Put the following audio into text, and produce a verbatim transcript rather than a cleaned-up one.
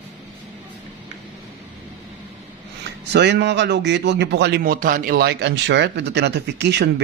So ayun mga kalugit, huwag niyo po kalimutan i-like and share at pindutin notification bell.